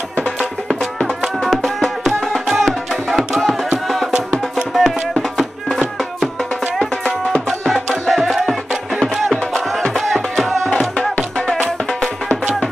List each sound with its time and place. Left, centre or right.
0.7 s music: centre
7.4 s music: centre
11.3 s music: centre